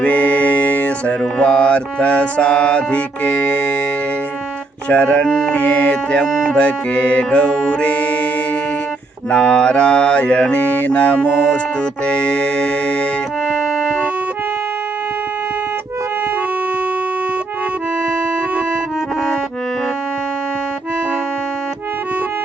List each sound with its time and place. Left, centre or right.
0.0 s music: left
4.9 s music: left
9.3 s music: left